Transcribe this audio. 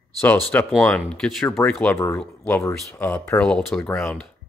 So step one, get your brake levers parallel to the ground.